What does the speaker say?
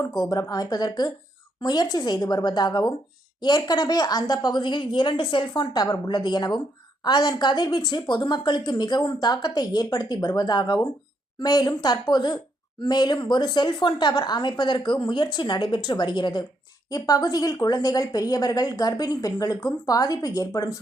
கோபுரம் அமைப்பதற்கு முயற்சி செய்து வருவதாகவும், ஏற்கனவே அந்த பகுதியில் 2 செல்போன் டவர் உள்ளது எனவும், அதன் கதிர்வீச்சு பொதுமக்களுக்கு மிகவும் தாக்கத்தை ஏற்படுத்தி வருவதாகவும், மேலும் தற்போது மேலும் ஒரு செல்போன் டவர் அமைப்பதற்கு முயற்சி நடைபெற்று வருகிறது. இப்பகுதியில் குழந்தைகள், பெரியவர்கள், கர்ப்பிணி பெண்களுக்கும் பாதிப்பு ஏற்படும்.